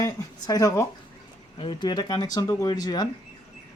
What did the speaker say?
চাই থাকক। আৰু এইটো ইয়াতে কানেকশ্যনটো কৰি দিছোঁ ইয়াত।